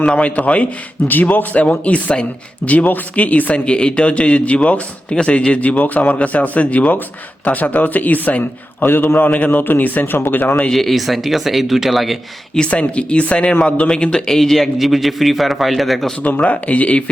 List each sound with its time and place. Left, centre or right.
0.0 s a man's voice: left
3.7 s a man's voice: centre; by 10.2 s left
10.2 s speech: left
10.7 s speech: centre
12.5 s speech: left; by 16.1 s centre
16.2 s a man's voice: left